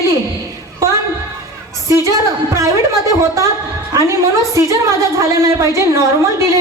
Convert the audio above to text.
पण सीजर प्रायव्हेटमध्ये होतात आणि म्हणून सीजर माझा झाला नाही पाहिजे, नॉर्मल डिलिव्हरी.